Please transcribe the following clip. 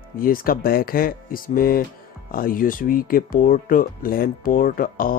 ये इसका बैक है, इसमें USB के port, LAN port और।